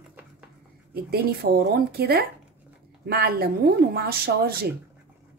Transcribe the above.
اداني فوران كده مع الليمون ومع ال shower gel.